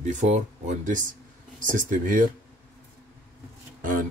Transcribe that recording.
Before on this system here, and